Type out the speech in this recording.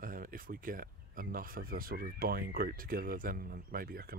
If we get enough of a sort of buying group together, then maybe I can